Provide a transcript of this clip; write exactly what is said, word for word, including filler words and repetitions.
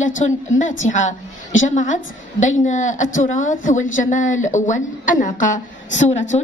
ماتعة جمعت بين التراث والجمال والأناقة، صورة.